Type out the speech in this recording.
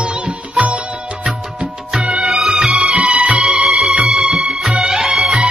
(no speech)